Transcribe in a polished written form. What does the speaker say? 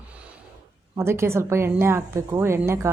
ಅದಕ್ಕೆ ಸ್ವಲ್ಪ ಎಣ್ಣೆ ಹಾಕಬೇಕು. ಎಣ್ಣೆ.